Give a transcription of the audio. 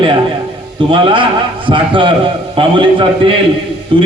तुम्हाला साखर, पामोलीचा तेल, तुरी.